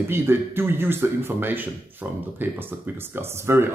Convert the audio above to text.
They do use the information from the papers that we discussed. It's very